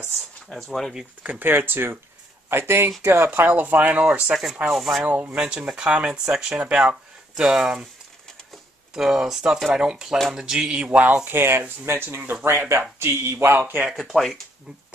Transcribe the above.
As one of you compared to. I think Pile of Vinyl or Second Pile of Vinyl mentioned the comment section about the stuff that I don't play on the GE Wildcat, mentioning the rant about GE Wildcat could play.